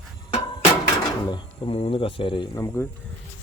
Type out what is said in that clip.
അല്ലേ? ഇപ്പോൾ 3 കസേരയായി. നമുക്ക്.